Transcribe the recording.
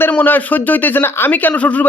মনে হয় সহ্য হইতেছে না আমি কেন শ্বশুর।